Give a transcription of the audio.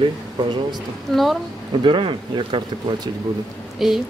Пожалуйста. Норм. Убираем, я картой платить буду. И?